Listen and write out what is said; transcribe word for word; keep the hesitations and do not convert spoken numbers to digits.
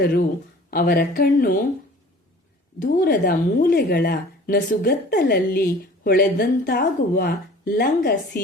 ಅವರ ಕಣ್ಣು ದೂರದ ಮೂಲೆಗಳ ನಸುಗತ್ತಲಲ್ಲಿ ಹೊಳೆದಂತಾಗುವ ಲಂಗ.